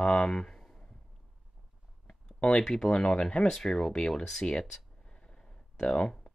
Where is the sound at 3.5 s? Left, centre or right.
Centre.